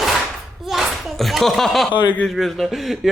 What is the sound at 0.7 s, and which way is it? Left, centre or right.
Slap, centre.